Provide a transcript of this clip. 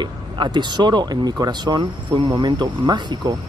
Atesoro en mi corazón, fue un momento mágico.